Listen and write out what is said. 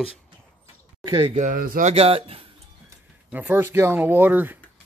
Okay guys, I got my first gallon of water.